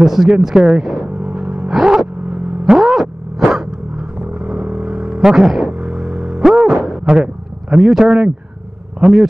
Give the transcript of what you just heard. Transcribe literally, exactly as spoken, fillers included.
This is getting scary. Ah! Ah! Okay. Woo! Okay, I'm U-turning. I'm U.